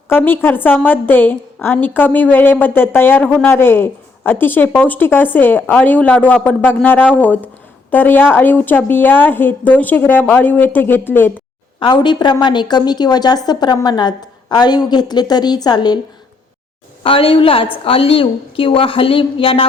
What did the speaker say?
कमी खर्चामध्ये आणि कमी वेळेमध्ये तयार होणारे अतिशय पौष्टिक असे अळीव लाडू आपण बघणार आहोत. तर या अळीवच्या बिया आहेत, 200 ग्रॅम अळीव येथे घेतलेत. आवडीप्रमाणे कमी किंवा जास्त प्रमाणात अळीव घेतले तरी चालेल. अळीवलाच अलिव किंवा हलीम या.